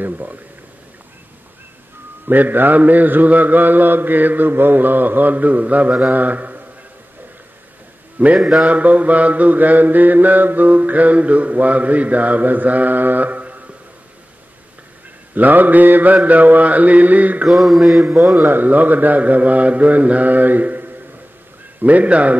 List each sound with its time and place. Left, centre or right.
0.0 s mantra: right
2.2 s mantra: right
8.4 s mantra: centre
8.6 s mantra: right
15.3 s mantra: right
17.5 s mantra: centre
18.4 s mantra: right